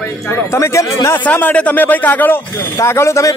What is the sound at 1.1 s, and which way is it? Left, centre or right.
A man's voice, left.